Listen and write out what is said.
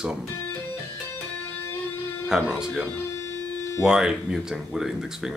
Some hammer-ons again, while muting with the index finger.